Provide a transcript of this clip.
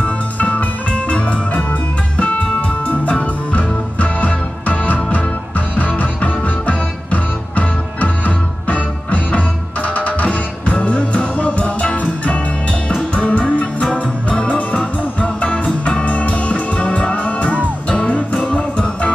(no speech)